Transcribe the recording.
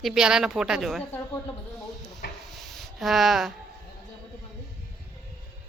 એ પેલાના ફોટા જોવે. તડકો એટલો બધો, બહુ તડકો. હા.